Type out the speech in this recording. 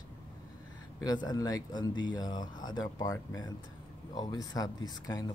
Because unlike on the other apartment, you always have this kind of